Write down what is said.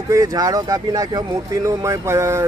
કોઈ ઝાડો કાપી નાખ્યો, મૂર્તિનું.